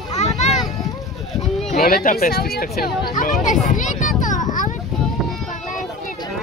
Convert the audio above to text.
לא לטפס, תסתכל. תסריט אותו. אבא.